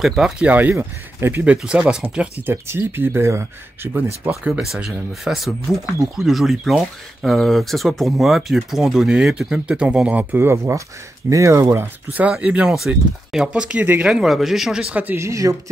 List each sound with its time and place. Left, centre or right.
0.0 s speech: centre
0.4 s speech: right
1.4 s speech: centre
2.4 s speech: right
4.7 s speech: centre
10.3 s speech: right
11.2 s speech: right
12.1 s speech: centre
12.7 s speech: centre
13.5 s speech: centre
14.1 s speech: centre
15.1 s speech: right